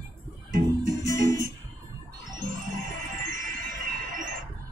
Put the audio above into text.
(no speech)